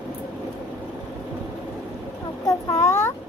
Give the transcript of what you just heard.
Okay, ଖାଅ।